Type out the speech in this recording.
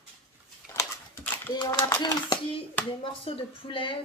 Et on a pris aussi des morceaux de poulet.